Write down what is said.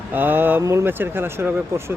মূল ম্যাচের খেলা শুরু হবে পরশু।